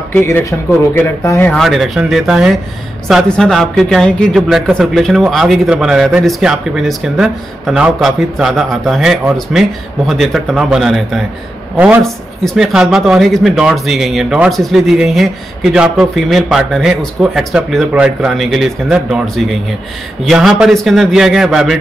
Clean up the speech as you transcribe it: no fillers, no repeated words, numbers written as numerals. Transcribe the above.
आपके इरेक्शन को रोके रखता है, हार्ड इरेक्शन देता है। साथ ही साथ आपके क्या है कि जो ब्लड का सर्कुलेशन है वो आगे की तरफ बना रहता है, जिसके आपके पेनिस के अंदर तनाव काफ़ी ज़्यादा आता है और उसमें बहुत देर तक तनाव बना रहता है। और इसमें खास बात और है कि इसमें डॉट्स दी गई हैं। डॉट्स इसलिए दी गई हैं कि जो आपका फीमेल पार्टनर है उसको extra pleasure provide कराने के लिए इसके अंदर डॉट्स दी गई हैं। यहाँ पर इसके अंदर दिया गया है वाइब्रेट।